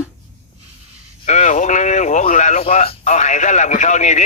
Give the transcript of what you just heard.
เออ 6116 ละ หลวงพ่อเอาให้ซะละมื้อเช้านี้เด